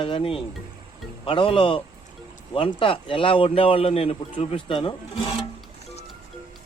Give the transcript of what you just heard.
కానీ పడవలో వంట ఎలా వండేవాళ్ళో నేను ఇప్పుడు చూపిస్తాను.